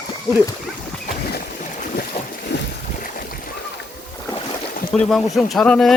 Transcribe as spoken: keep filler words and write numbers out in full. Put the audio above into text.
어디? 우리 망고 수영 잘하네.